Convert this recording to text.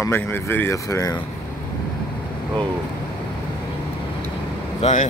I'm making this video for them. Oh, I ain't.